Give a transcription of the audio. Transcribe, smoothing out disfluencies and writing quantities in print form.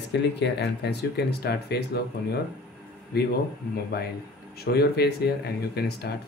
Click here and friends, you can start face lock on your Vivo mobile. Show your face here and you can start.